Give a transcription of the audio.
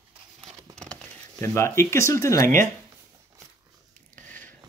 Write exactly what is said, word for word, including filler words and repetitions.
Den var ikke sulten lenge.